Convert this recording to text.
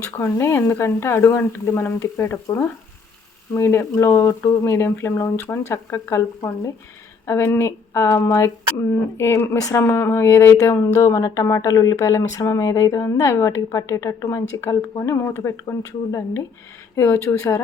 ఉంచుకోండి, ఎందుకంటే అడుగంటుంది మనం తిప్పేటప్పుడు. మీడియం లో టు మీడియం ఫ్లేమ్లో ఉంచుకొని చక్కగా కలుపుకోండి. అవన్నీ ఏ మిశ్రమం ఏదైతే ఉందో, మన టమాటాలు ఉల్లిపాయల మిశ్రమం ఏదైతే ఉందో అవి వాటికి పట్టేటట్టు మంచిగా కలుపుకొని మూత పెట్టుకొని చూడండి. ఇదిగో చూసారా?